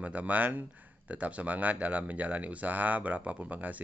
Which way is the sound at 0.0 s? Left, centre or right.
Right.